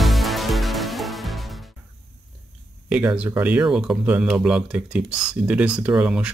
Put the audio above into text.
Hey guys, Ricardo here. Welcome to another Blog Tech Tips. In today's tutorial, I'm going to